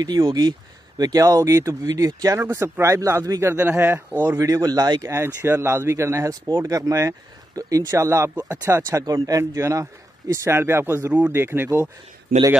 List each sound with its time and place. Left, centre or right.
0.3 s speech: right
2.4 s speech: right
3.5 s speech: right
4.5 s speech: right
5.0 s speech: right
9.0 s speech: right
11.1 s speech: right
11.4 s speech: right